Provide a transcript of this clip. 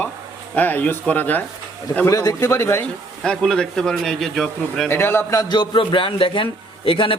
হ্যাঁ, ইউজ করা যায়। খুলে দেখতে পারি ভাই? হ্যাঁ, খুলে দেখতে পারেন। এই যে জোপ্রো ব্র্যান্ড। এটা হলো আপনার জোপ্রো ব্র্যান্ড। দেখেন এখানে।